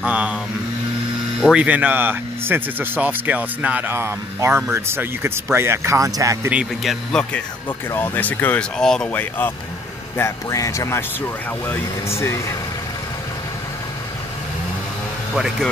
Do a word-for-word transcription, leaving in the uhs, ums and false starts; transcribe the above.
Um, or even, uh, since it's a soft scale, it's not um, armored, so you could spray at contact and even get, look at, look at all this. It goes all the way up that branch. I'm not sure how well you can see, but it goes.